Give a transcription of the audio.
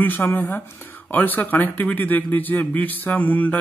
उड़ीसा में है। और इसका कनेक्टिविटी देख लीजिए, बिरसा मुंडा।